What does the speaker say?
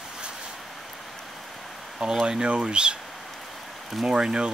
All I know is the more I know,